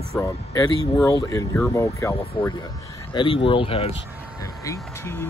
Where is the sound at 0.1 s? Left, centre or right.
Centre.